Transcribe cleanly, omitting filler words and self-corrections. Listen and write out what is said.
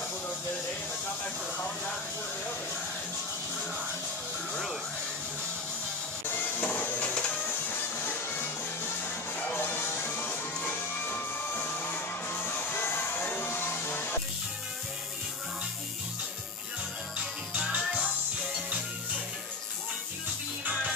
Pulled over the other day, and the cop actually apologized and pulled me over. Really?